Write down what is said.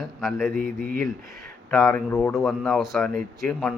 നല്ല രീതിയിൽ tarring road വന്ന് അവസാനിച്ച്.